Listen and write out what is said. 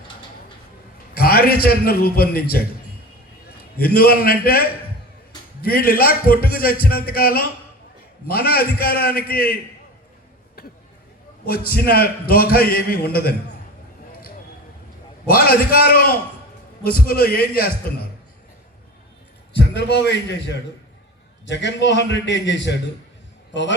కార్యాచరణ రూపొందించాడు. ఎందువలనంటే వీళ్ళు ఇలా కొట్టుకు చచ్చినంతకాలం మన అధికారానికి వచ్చిన దోఖ ఏమీ ఉండదని. వాళ్ళ అధికారం ముసుగులో ఏం చేస్తున్నారు? చంద్రబాబు ఏం చేశాడు? జగన్మోహన్ రెడ్డి ఏం చేశాడు? పవన్